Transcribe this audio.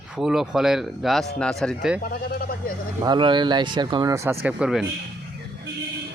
ফুল ও ফলের গাছ নার্সারিতে। ভালো লাগলে like, share, comment ও সাবস্ক্রাইব করবেন।